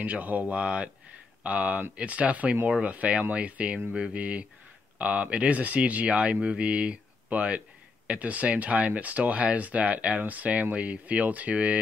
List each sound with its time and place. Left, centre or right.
0.0 s speech: right